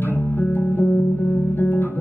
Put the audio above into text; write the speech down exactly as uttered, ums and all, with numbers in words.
(no speech)